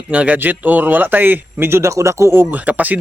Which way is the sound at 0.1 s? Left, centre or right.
Right.